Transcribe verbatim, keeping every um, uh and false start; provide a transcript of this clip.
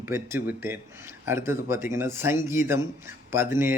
பெற்றுவிட்டேன். அடுத்தது பார்த்திங்கன்னா சங்கீதம் பதினேழு.